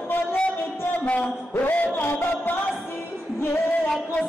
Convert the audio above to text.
Mitema ona bapasi ye.